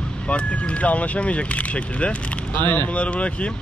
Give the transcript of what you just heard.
Baktı ki bizle anlaşamayacak hiçbir şekilde. Ben bunları bırakayım.